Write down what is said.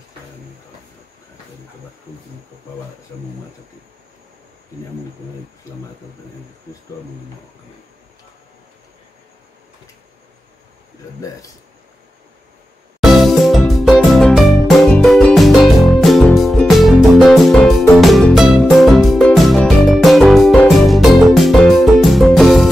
Hatag kabaskog, makapawala sa among mga sakit. Kini among pangayo, pasalamatan sa Kristo among Ginoo. Amen. God bless.